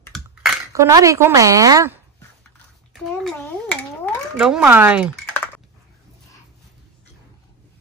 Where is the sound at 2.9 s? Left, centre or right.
Centre.